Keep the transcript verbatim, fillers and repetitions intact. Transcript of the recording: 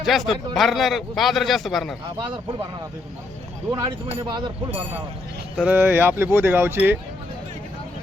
जास्त भरणार बाजार, जास्त भरणार. हा, बाजार फुल भरणार आता इथून. दोन अडीच महिने बाजार फुल भरणार आता. तर हे आपले बोधेगावचे.